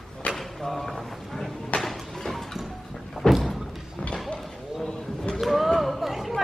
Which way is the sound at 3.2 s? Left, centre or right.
Left.